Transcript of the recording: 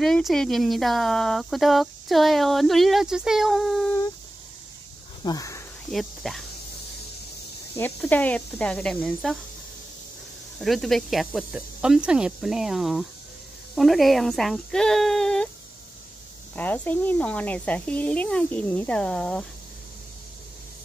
즐깁니다. 구독, 좋아요 눌러주세요. 와, 예쁘다. 예쁘다 예쁘다 그러면서 루드베키아 꽃도 엄청 예쁘네요. 오늘의 영상 끝. 바우새니 농원에서 힐링하기입니다.